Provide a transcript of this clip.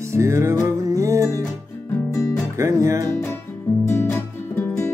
Серого в небе коня.